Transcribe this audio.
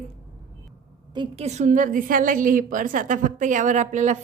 इतकी सुंदर दिसायला लागली ही पर्स. आता फक्त यावर आपल्याला.